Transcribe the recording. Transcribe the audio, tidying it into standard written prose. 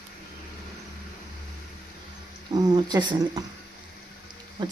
వచ్చేసింది.